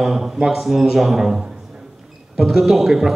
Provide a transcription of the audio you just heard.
Максимум жанров. Подготовкой.